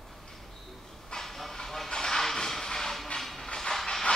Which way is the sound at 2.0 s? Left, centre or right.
Centre.